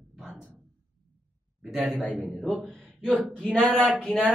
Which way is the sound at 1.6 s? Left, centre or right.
Centre.